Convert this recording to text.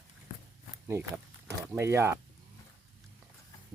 นี่ครับถอดไม่ยาก